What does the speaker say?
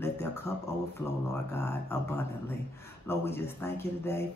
Let their cup overflow, Lord God, abundantly. Lord, we just thank you today.